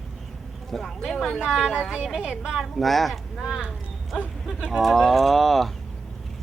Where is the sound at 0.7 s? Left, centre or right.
Centre.